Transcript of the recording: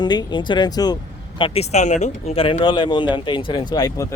ఉంది. ఇన్సూరెన్స్ కట్టిస్తా అన్నాడు. ఇంకా 2 రోజులు ఏమో ఉంది అంతే, ఇన్సూరెన్స్ అయిపోతుంది.